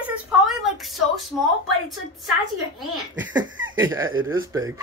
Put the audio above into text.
This is probably like so small, but it's like the size of your hand. Yeah, it is big.